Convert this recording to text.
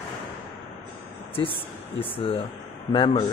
This is memory.